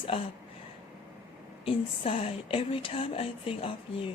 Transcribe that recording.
Up inside every time I think of you.